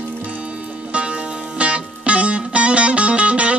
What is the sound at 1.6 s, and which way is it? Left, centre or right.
Music, right.